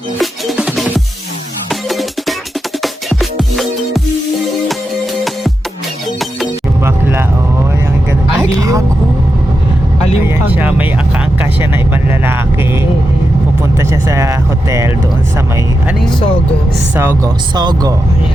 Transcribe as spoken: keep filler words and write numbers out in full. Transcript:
Yung bakla, oh. Ang ganda. Ay, Aliw. gago. Ayan Aliw kami. siya, may angka-angka siya na ibang lalaki. Mm-mm. Pupunta siya sa hotel doon sa may, ano yung? Sogo. Sogo. Sogo.